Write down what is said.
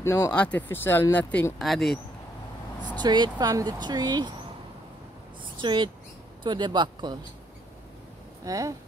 No artificial, nothing added. Straight from the tree, straight to the bottle. Eh?